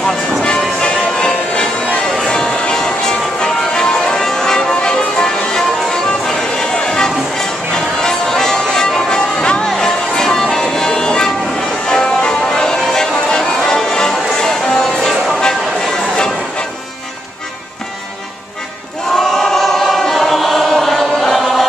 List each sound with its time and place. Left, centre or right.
0.0 s music: centre
15.4 s a sound: centre
19.1 s choir: centre